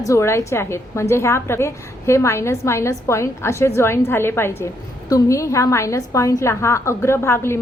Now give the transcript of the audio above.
जोडायचे आहेत. म्हणजे ह्या प्रकारे हे minus minus point असे जॉईन झाले पाहिजे. तुम्ही ह्या मायनस पॉईंटला हा अग्रभाग.